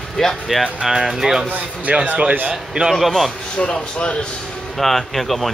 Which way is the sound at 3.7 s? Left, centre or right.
Left.